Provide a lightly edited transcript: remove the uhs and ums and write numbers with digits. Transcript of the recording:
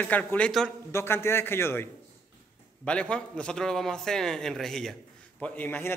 El calculator, dos cantidades que yo doy. ¿Vale, Juan? Nosotros lo vamos a hacer en rejilla. Pues imagínate.